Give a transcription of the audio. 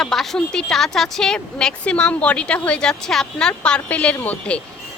বাসন্তী touch আছে, maximum বডিটা হয়ে যাচ্ছে আপনার পার্পেলের মধ্যে।